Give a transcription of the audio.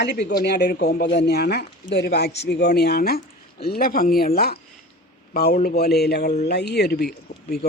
നാല് ബിഗോണിയയുടെ ഒരു കോംബോ തന്നെയാണ്. ഇതൊരു വാക്സ് ബിഗോണിയാണ്. നല്ല ഭംഗിയുള്ള ബൗൾ പോലെ ഇലകളുള്ള ഈ ഒരു.